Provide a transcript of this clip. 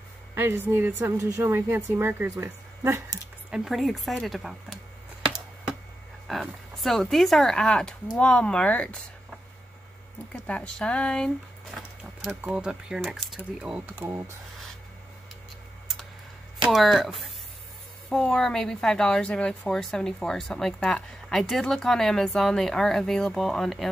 I just needed something to show my fancy markers with. I'm pretty excited about them. So these are at Walmart. Look at that shine. I'll put a gold up here next to the old gold. For $4, maybe $5. They were like $4.74 or something like that. I did look on Amazon. They are available on